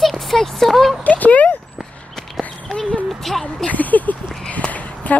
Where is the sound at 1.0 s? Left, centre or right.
Left.